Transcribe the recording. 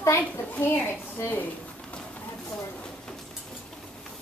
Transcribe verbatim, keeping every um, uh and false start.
Thank the parents too. Absolutely.